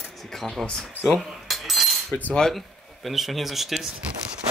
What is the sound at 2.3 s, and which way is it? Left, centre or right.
Cutlery, centre.